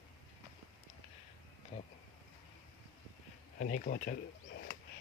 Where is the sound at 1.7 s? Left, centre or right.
Centre.